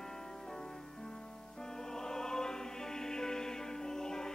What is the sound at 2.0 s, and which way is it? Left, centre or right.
Choir, left.